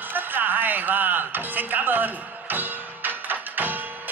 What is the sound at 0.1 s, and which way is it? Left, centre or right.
Music, right.